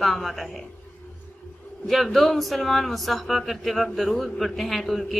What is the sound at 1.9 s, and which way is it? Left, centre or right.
Speech, centre.